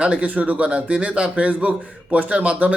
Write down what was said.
লেখালেখি শুরু করেন। তিনি তার ফেসবুক পোস্টের মাধ্যমে।